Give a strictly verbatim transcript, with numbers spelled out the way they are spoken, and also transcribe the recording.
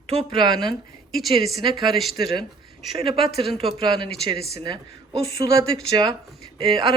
Toprağının içerisine karıştırın. Şöyle batırın toprağının içerisine. O suladıkça e,